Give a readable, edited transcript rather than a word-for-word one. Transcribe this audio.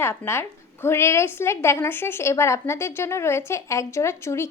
আপনার। ঘড়ির ব্রেসলেট দেখানো শেষ, এবার আপনাদের জন্য রয়েছে এক জোড়া চুড়ি।